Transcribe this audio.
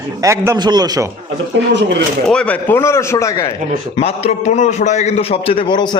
একদম 1600। আচ্ছা, 1500 করে দিলাম ভাই। ওই ভাই, 1500 টাকায়। 1500। মাত্র 1500 টাকায় কিন্তু সবচেয়ে বড়।